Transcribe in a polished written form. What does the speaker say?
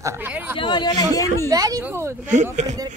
Ya valió la Jenny. Very good.